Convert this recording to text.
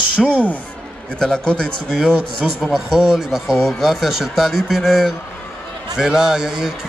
שוב את הלהקות הייצוגיות זוז במחול עם הכוריאוגרפיה של טל ליפינר ולה יאיר.